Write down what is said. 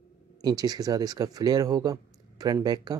Inches के साथ इसका फ्लेयर होगा फ्रंट बैक का।